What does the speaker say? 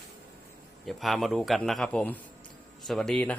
เดี๋ยวพามาดูกันนะครับผม สวัสดีนะ